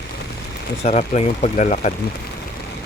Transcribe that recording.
Masarap lang yung paglalakad mo.